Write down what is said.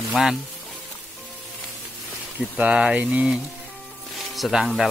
Teman, kita ini sedang dalam.